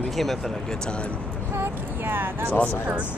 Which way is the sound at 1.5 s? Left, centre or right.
Right.